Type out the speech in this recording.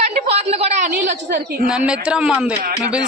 పోతుంది కూడా నీళ్ళు వచ్చేసరికి. నన్ను ఎత్తురమ్మంది నువ్వు.